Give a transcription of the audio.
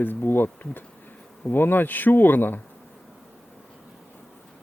Була тут. Вона чорна.